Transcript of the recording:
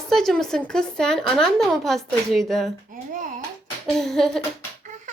Pastacı mısın kız sen? Anan da mı pastacıydı? Evet.